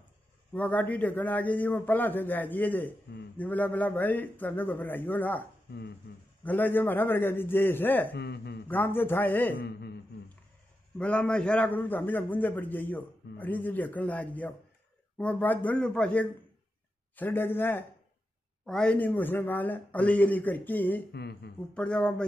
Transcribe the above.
वो गाड़ी ढकन आ गई थी, वो पला से जा दिए थे। जो बोला, बोला, भाई, तमने घबराइयो ना। गला जो हमारा वर्गा भी देश है, गांव तो था ये। बोला, मैं इशारा करूँ तो हम भी बूंदे पड़ जाइयो। अरे जी ढकन लाग जाओ। वो बात दोनों पासे सड़क ने आए नहीं मुसलमान, अली अली करके ऊपर जब।